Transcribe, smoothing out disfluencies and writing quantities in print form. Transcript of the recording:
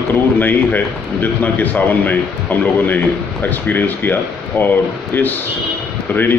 क्रूर नहीं है जितना कि सावन में हम लोगों ने एक्सपीरियंस किया। और इस रेनी।